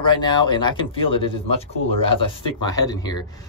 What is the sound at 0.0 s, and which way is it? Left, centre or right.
Speech, centre.